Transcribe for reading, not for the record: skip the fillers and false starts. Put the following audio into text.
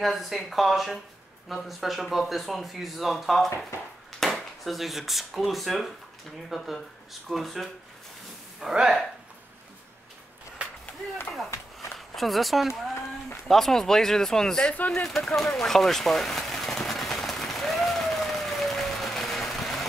Has the same caution. Nothing special about this one. Fuses on top. It says it's exclusive. And you got the exclusive. All right. Which one's this one? Last one was Blazer. This one's This one is the color one. Color Spark.